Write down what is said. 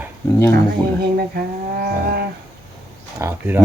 มันยังบ่พูด เฮงๆ นะคะ พี่น้อง